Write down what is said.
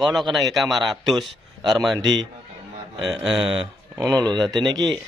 Kono kena nggih kamar adus, kamar mandi. Heeh. Ngono lho, dadine iki.